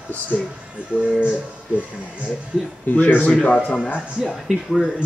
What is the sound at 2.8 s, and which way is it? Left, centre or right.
Speech, left.